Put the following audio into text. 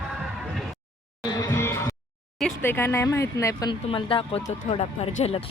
दिसतंय का नाही माहित नाही, पण तुम्हाला दाखवतो थोडाफार झलक.